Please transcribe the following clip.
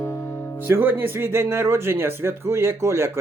Сьогодні свій день народження святкує Коля.